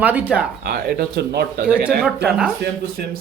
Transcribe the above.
মাদিটা। আর এটা হচ্ছে নটটা। এটা হচ্ছে নটটা না? Same to same.